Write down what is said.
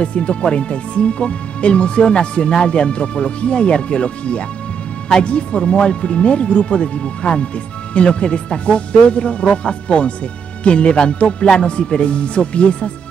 1945 el Museo Nacional de Antropología y Arqueología. Allí formó al primer grupo de dibujantes, en los que destacó Pedro Rojas Ponce, quien levantó planos y perennizó piezas.